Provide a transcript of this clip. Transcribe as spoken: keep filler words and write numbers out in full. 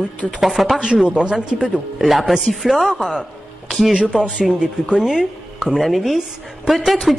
Trois fois par jour dans un petit peu d'eau. La passiflore, qui est je pense une des plus connues, comme la mélisse, peut être